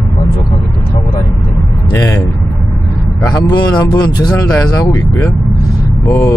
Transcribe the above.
만족하게 또 타고 다니면 되는 거죠. 예. 그러니까 한 분 한 분 최선을 다해서 하고 있고요. 뭐.